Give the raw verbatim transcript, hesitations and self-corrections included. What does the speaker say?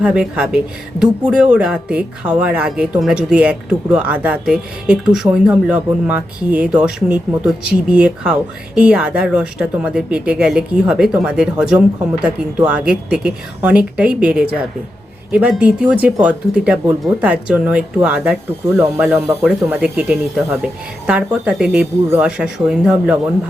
ভাবে খাবে। দুপুরে ও রাতে খাওয়ার আগে তোমরা যদি এক টুকরো আদাতে একটু সৈন্ধব লবণ মাখিয়ে দশ মিনিট মতো চিবিয়ে খাও, এই আদার রসটা তোমাদের পেটে গেলে কি হবে, তোমাদের হজম ক্ষমতা কিন্তু আগের থেকে অনেকটাই বেড়ে যাবে। এবার দ্বিতীয় যে পদ্ধতিটা বলবো, তার জন্য একটু আদার টুকরো লম্বা লম্বা করে তোমাদের কেটে নিতে হবে। তারপর তাতে লেবুর রস আর সৈন্ধব লবণ।